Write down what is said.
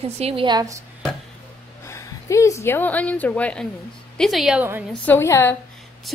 Can see we have these yellow onions or white onions. These are yellow onions. So we have